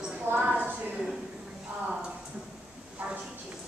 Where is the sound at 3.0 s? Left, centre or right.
Right.